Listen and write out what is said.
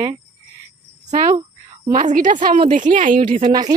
চাওঁ মাছকেইটা চাওঁ, মই দেখিলে হাঁহি উঠিছে নাখলি।